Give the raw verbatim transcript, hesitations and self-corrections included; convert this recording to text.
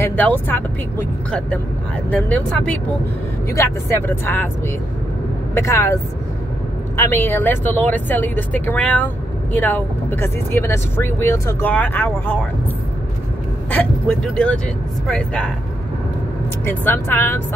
And those type of people, you cut them, them, them type of people, you got to sever the ties with. Because, I mean, unless the Lord is telling you to stick around, you know, because he's giving us free will to guard our hearts with due diligence, praise God. And sometimes,